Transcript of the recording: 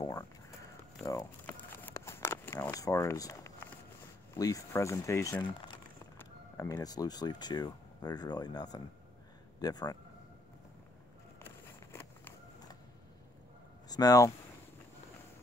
Corn. So now as far as leaf presentation, I mean, it's Looseleaf chew. There's really nothing different. Smell.